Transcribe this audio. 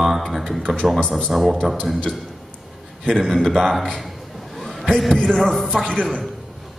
And I couldn't control myself, so I walked up to him and just hit him in the back. "Hey Peter, how the fuck you doing?"